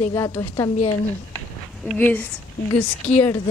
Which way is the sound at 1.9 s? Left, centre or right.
Left.